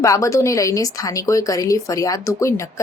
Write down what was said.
બાબતોને લઈને સ્થાનિકોએ કરેલી ફરિયાદનું કોઈ નક્કર